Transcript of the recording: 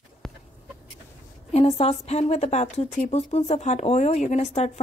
In a saucepan with about 2 tablespoons of hot oil, you're going to start